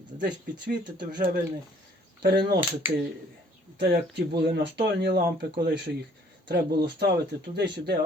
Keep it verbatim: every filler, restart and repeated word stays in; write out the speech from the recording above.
Десь підсвітити, вже ви не переносити, так як ті були настольні лампи, коли ще їх треба було ставити туди-сюди.